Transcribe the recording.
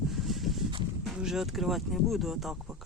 Дуже відкривати не буду, отак.